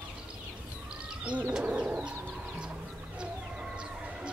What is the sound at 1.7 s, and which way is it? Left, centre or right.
Bird, centre.